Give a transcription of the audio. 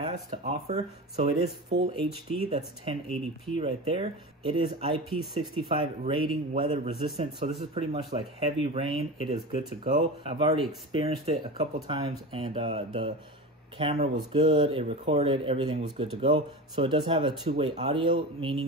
Has to offer. So it is full HD, that's 1080p right there. It is IP65 rating, weather resistant. So this is pretty much like heavy rain. It is good to go. I've already experienced it a couple times, and the camera was good, it recorded, everything was good to go. So it does have a two-way audio, meaning